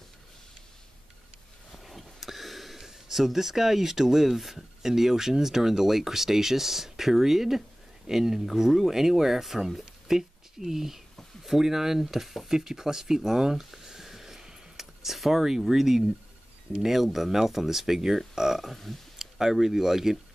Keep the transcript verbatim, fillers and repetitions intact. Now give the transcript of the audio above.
So this guy used to live in the oceans during the late Cretaceous period and grew anywhere from fifty, forty-nine to fifty plus feet long. Safari really nailed the mouth on this figure. Uh, I really like it.